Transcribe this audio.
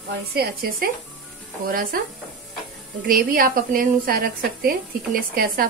और इसे अच्छे से थोड़ा सा ग्रेवी आप अपने अनुसार रख सकते हैं, थिकनेस कैसा।